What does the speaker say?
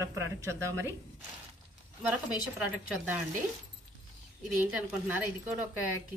Product చూద్దాం. మరి మరొక మీషో ప్రోడక్ట్ చూద్దామండి. ఇది ఏంటి అనుకుంటున్నారా? ఇది కూడా ఒక